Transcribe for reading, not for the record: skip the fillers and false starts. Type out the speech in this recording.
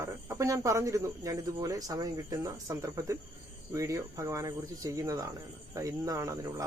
അപ്പം ഞാൻ പറഞ്ഞിരുന്നു, ഞാൻ ഇതുപോലെ സമയം കിട്ടുന്ന സന്ദർഭത്തിൽ വീഡിയോ ഭഗവാനെ കുറിച്ച് ചെയ്യുന്നതാണ് എന്ന്. ഇന്നാണ് അതിനുള്ള